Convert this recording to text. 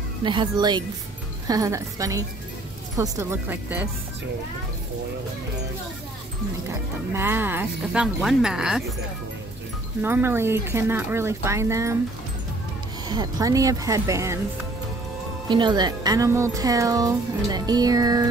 And it has legs. That's funny. It's supposed to look like this. And I got the mask. I found one mask. Normally you cannot really find them. I had plenty of headbands. You know, the animal tail and the ears.